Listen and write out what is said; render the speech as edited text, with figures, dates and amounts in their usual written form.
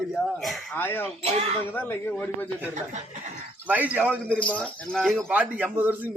ஆயா கோயில் தாங்க தான் இல்லை, எங்கேயும் ஓடி போச்சு தெரியல. வயசு எவ்வளவுக்கு தெரியுமா? என்ன? எங்க பாட்டி 80 வருஷத்துக்கு.